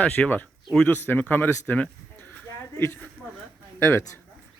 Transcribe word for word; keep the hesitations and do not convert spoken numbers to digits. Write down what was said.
Her şey var. Uydu sistemi, kamera sistemi. Yerde İç- ısıtmalı. Aynı Evet. zamanda.